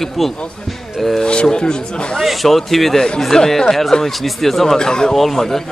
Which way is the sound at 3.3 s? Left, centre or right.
Left.